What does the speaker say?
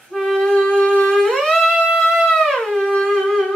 (no speech)